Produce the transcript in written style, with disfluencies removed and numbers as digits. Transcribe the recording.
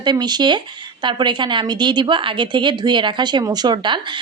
মিশিয়ে তারপর এখানে আমি দিয়ে দিব আগে থেকে ধুয়ে রাখা সে মুসুর ডাল।